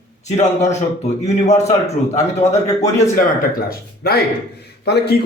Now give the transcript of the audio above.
চিরন্তন সত্য, universal truth. আমি তোমাদেরকে করিয়েছিলাম একটা ক্লাস, রাইট? তাহলে কি?